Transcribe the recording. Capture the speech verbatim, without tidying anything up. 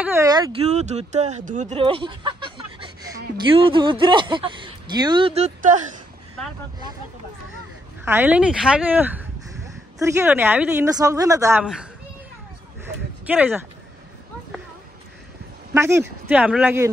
यार घिउ दुध त दुध रे भाइ, घिउ दुध रे, घिउ दुध त हामीले नि खाएको यो। तर के गर्ने, हामी त हिँड्न सक्दैन त आमा। के रहेछ माथि त्यो हाम्रो लागि।